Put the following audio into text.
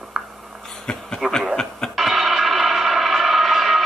இப்படியா?